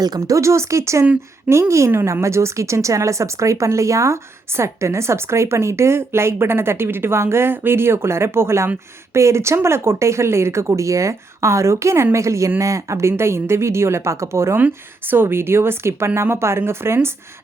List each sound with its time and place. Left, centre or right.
0.0 s speech: right
0.3 s speech: right
15.1 s speech: right